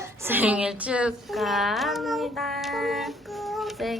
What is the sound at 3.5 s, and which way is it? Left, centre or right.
Child singing, centre.